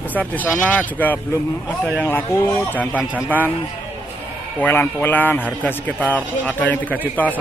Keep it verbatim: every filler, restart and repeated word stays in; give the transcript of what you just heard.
Besar di sana juga belum ada yang laku, jantan-jantan, poelan-poelan harga sekitar ada yang tiga juta.